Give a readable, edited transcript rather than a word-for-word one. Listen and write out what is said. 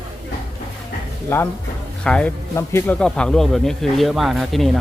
ร้านขายน้ำพริกแล้วก็ผักลวกแบบนี้คือเยอะมากนะที่นี่นะ